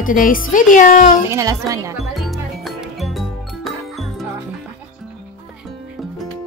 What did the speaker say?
Today's video. Sige na, last one na.